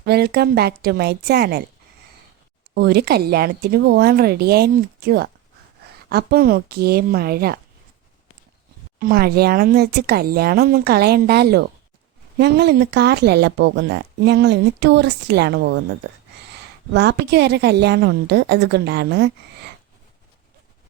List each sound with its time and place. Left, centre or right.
0.0 s speech: right
2.7 s speech: right
9.0 s speech: right